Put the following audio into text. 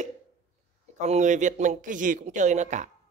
Còn người Việt mình cái gì cũng chơi nó cả.